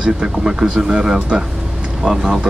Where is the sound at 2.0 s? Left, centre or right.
Centre.